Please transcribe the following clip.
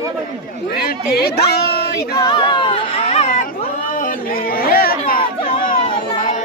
भेटिँदैन।